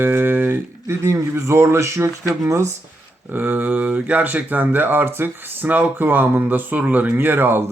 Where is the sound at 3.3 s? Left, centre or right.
Right.